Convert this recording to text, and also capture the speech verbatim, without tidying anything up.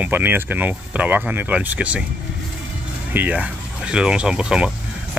Compañías que no trabajan y ranchos que sí. Y ya, así les vamos a bajar.